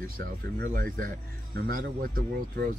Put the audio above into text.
Yourself and realize that no matter what the world throws